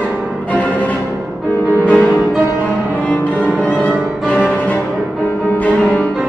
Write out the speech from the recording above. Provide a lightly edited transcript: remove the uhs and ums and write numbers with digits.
(no speech)